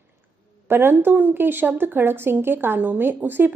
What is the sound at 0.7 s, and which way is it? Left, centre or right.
A woman's voice, right.